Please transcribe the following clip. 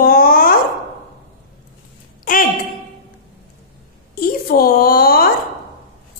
For egg. E for.